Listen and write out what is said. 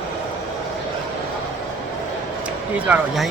ဒီကတော့ရန်